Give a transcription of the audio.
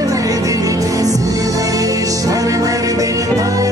सुरवर ईश्वर वर दे।